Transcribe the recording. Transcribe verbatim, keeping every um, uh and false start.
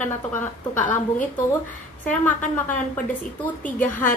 Kena tukak, tukak lambung itu, saya makan makanan pedas itu tiga hari.